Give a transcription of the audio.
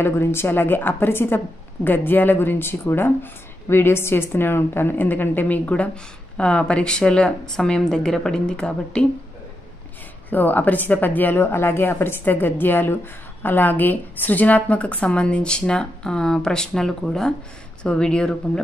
గురించి, అలాగే అపరిచిత గద్యాల గురించి కూడా వీడియోస్ చేస్తూనే ఉంటాను. ఎందుకంటే మీకు కూడా పరీక్షల సమయం దగ్గర పడింది కాబట్టి. సో అపరిచిత పద్యాలు, అలాగే అపరిచిత గద్యాలు, అలాగే సృజనాత్మకకు సంబంధించిన ప్రశ్నలు కూడా సో వీడియో రూపంలో.